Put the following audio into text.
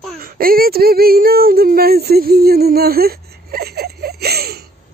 Evet, bebeğini aldım ben senin yanına.